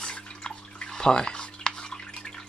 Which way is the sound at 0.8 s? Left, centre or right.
Centre.